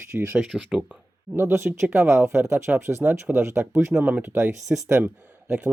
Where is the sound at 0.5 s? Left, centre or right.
Centre.